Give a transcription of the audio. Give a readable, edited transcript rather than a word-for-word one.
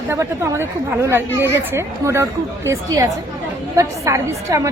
দাবারটা তো আমাদের খুব ভালো লেগেছে, নো ডাউট খুব টেস্টি আছে, বাট সার্ভিসটা আমার।